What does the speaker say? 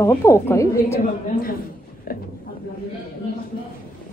Jag håller på att åka ut.